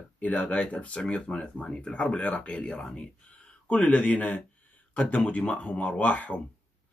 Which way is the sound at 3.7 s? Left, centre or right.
Left.